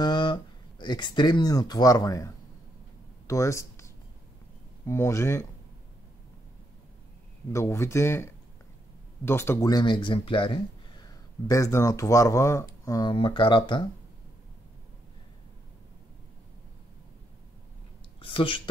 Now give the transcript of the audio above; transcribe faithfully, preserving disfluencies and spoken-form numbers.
На екстремни натоварвания. Тоест, може да ловите доста големи екземпляри, без да натоварва а, макарата. Също